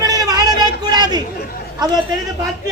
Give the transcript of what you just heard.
வாழவே கூடாது. அவ தெரிந்து பார்த்து.